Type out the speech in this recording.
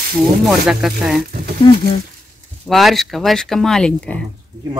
О, морда какая. Угу. Варежка, варежка маленькая.